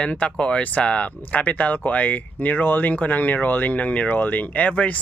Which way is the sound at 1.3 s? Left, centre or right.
Left.